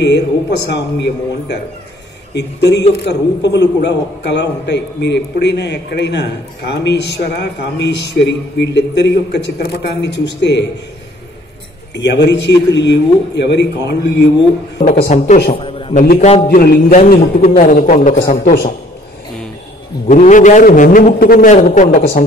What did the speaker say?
రూపసామ్యము అంటారు. ఇద్దరి యొక్క రూపములు కూడా ఒక్కలా ఉంటాయి. మీరు ఎప్పుడైనా ఎక్కడైనా కామేశ్వర కామేశ్వరి వీళ్ళిద్దరి యొక్క చిత్రపటాన్ని చూస్తే ఎవరి చేతులు ఏవో ఎవరి కాళ్ళు ఏవో ఒక సంతోషం. మల్లికార్జున లింగాన్ని ముట్టుకున్నారనుకోండి ఒక సంతోషం, గురువు గారు నన్ను ముట్టుకున్నారనుకోండి ఒక సంతోషం.